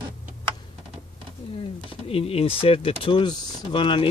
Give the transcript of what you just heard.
Insert the tools one on